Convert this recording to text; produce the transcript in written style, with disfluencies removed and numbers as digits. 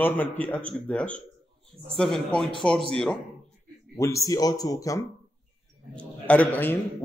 Normal pH قديش؟ 7.40، وال CO2 كم؟ 40.